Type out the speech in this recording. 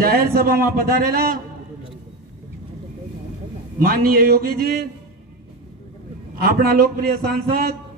જાહેર સભામાં પધારેલા માનનીય યોગીજી, આપણા લોકપ્રિય સાંસદ.